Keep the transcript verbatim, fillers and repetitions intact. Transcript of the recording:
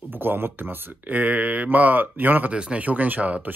僕は思ってます。えー、まあ、世の中でですね、表現者とし